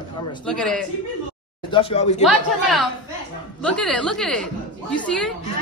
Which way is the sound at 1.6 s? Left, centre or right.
Centre.